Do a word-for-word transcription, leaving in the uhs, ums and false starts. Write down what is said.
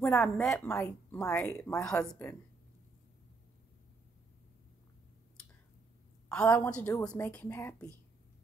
When I met my, my, my husband, all I wanted to do was make him happy.